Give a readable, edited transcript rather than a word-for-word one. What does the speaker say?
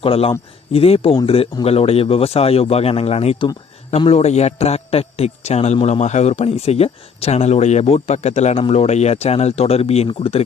கொள்ளலாம். இதே போன்று உங்களுடைய விவசாய உபகரணங்கள் அனைத்தும் நம்மளுடைய tractor tech channel மூலமாக விற்பனை செய்ய சேனலுடைய போர்ட் பக்கத்தில் நம்மளுடைய சேனல் தொடர்பு எண் கொடுத்துருக்க.